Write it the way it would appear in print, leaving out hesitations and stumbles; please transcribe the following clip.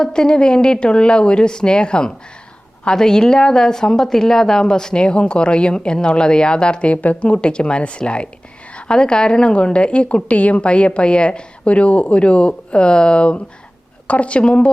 സമ്പത്തിന് വേണ്ടിയിട്ടുള്ള ഒരു സ്നേഹം അത് ഇല്ലാതെ, സമ്പത്തില്ലാതാകുമ്പോൾ സ്നേഹം കുറയും എന്നുള്ളത് യാഥാർത്ഥ്യം പെൺകുട്ടിക്ക് മനസ്സിലായി. അത് കാരണം കൊണ്ട് ഈ കുട്ടിയും പയ്യെ പയ്യെ ഒരു കുറച്ച് മുമ്പ്.